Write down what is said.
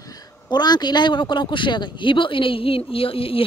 Qur-aanka Ilaahay wuxuu kaloo ku sheegay hibo inay yihiin iyo.